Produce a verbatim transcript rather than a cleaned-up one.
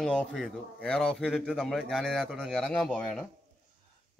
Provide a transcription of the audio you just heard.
Of ചെയ്തു. Air of ചെയ്തിട്ട് നമ്മൾ ഞാനിതിനകത്തോട്ട് ഇറങ്ങാൻ പോവുകയാണ്.